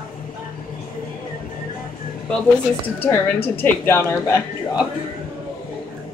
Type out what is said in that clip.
Bubbles is determined to take down our backdrop.